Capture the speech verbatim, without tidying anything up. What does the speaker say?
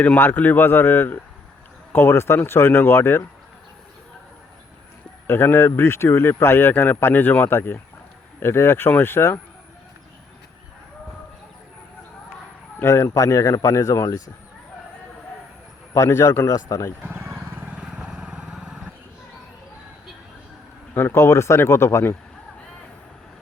মার্কুলি বাজারের কবরস্থান ছয় নং ওয়ার্ডের। এখানে বৃষ্টি হইলে প্রায় এখানে পানি জমা থাকে, এটাই এক সমস্যা। এখানে পানি এখানে পানি জমা হয়েছে, পানি যাওয়ার কোনো রাস্তা নাই। মানে কবরস্থানে কত পানি।